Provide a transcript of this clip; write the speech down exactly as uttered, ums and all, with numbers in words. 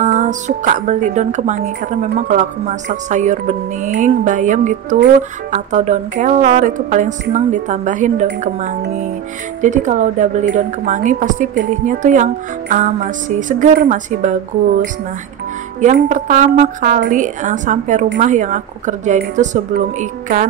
Uh, suka beli daun kemangi karena memang kalau aku masak sayur bening, bayam gitu, atau daun kelor itu paling seneng ditambahin daun kemangi. Jadi kalau udah beli daun kemangi pasti pilihnya tuh yang uh, masih seger, masih bagus. Nah, yang pertama kali uh, sampai rumah yang aku kerjain itu sebelum ikan.